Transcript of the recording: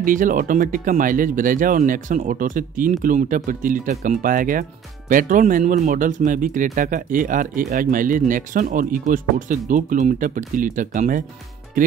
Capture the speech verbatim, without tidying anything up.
Diesel automatic का mileage Brezza और Nexon auto से तीन किलोमीटर प्रति लीटर कम पाया गया। Petrol manual models में भी क्रेटा का A R A I mileage Nexon और इको स्पोर्ट से दो किलोमीटर प्रति लीटर कम है।